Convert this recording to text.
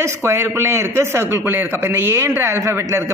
ஸ்கொயருக்குள்ளேயும் இருக்குது, சர்க்கிள்குள்ளேயும் இருக்குது. அப்போ இந்த ஏன்ற ஆல்ஃபபெட்டில் இருக்க.